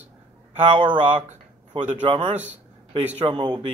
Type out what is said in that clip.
Power rock for the drummers. Bass drummer will be